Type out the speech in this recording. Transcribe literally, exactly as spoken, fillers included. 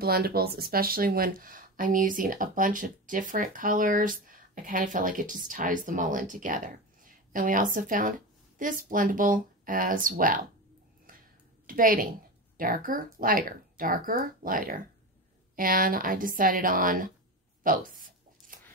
Blendables, especially when I'm using a bunch of different colors. I kind of feel like it just ties them all in together. And we also found this blendable as well. Debating darker, lighter, darker, lighter. And I decided on both.